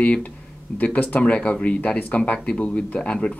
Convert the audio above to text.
Saved the custom recovery that is compatible with the Android.